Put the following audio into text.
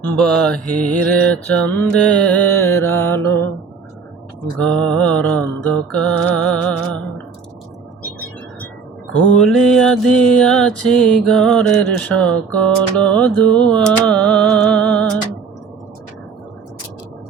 বাহিরে চাঁদের আলো, ঘর অন্ধকার। খুলিয়া দিয়াছি ঘরের সকল দুয়ার।